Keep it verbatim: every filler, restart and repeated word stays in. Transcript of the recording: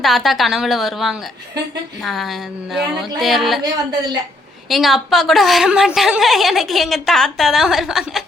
தாத்தா கனவுல வருவாங்க. நான் என்னவோ எனக்கெல்லாம் தெரியல. யாருமே வந்ததில்ல. எங்க அப்பா கூட வர மாட்டாங்க, எனக்கு எங்க தாத்தா தான் வருவாங்க.